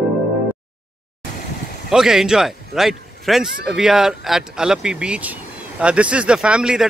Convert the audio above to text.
Okay, enjoy. Right, friends, we are at Alleppey Beach. This is the family that